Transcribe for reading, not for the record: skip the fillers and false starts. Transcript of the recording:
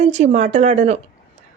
మాటలాడను.